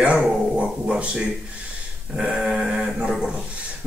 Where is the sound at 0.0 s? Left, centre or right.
Right.